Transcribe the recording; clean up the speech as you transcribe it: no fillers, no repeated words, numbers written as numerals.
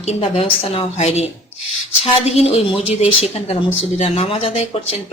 কিংবা ব্যবস্থা নেওয়া হয়নি। ছাদহীন ওই মসজিদে সেখানকার মুসল্লিরা নামাজ আদায় করছেন।